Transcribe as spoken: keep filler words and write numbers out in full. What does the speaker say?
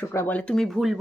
দর্শকরা বলে তুমি ভুল।